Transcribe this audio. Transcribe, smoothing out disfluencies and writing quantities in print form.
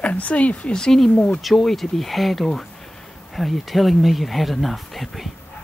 And see if there's any more joy to be had, or are you telling me you've had enough, Cadbury?